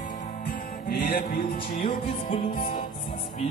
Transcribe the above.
Я пил чаек из блюдца со.